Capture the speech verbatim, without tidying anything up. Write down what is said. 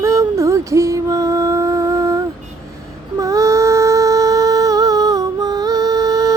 দুঃখী মা, মা মা।